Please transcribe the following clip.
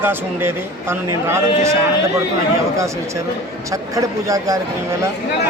అవకాశం ఉండేది. తను నేను రావడం చూసి ఆనందపడుతూ నాకు ఈ అవకాశం ఇచ్చారు. చక్కటి పూజా కార్యక్రమం వల్ల.